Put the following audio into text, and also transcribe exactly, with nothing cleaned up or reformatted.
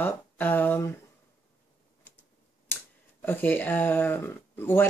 Um, okay, um, what